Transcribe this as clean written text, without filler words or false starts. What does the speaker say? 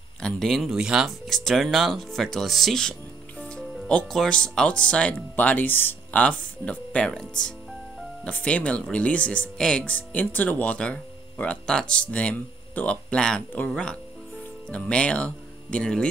And then we have external fertilization. Occurs outside bodies of the parents. The female releases eggs into the water or attaches them to a plant or rock. The male then releases